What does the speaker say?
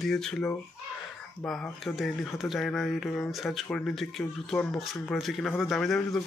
দিয়েছিল বা কেউ দেয়নি, হয়তো জানি না। ইউটিউবে আমি সার্চ করিনি যে কেউ জুতো আনবক্সিং করেছে কিনা, হয়তো দামি দামি জুতো।